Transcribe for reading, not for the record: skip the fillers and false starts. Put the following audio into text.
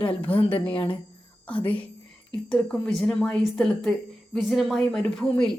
അത്ഭുതം തന്നെയാണ്. അതെ, ഇത്രക്കും വിജനമായ ഈ സ്ഥലത്ത്, വിജനമായ മരുഭൂമിയിൽ.